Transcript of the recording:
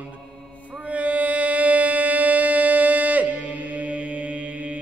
Free.